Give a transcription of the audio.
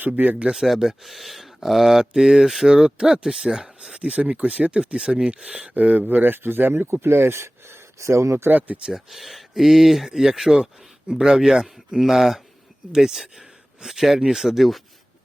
Собі як для себе. А ти ж тратишся в ті самі косети, в ті самі береш ту землю, купляєш, все воно тратиться. І якщо брав я на десь в червні садив.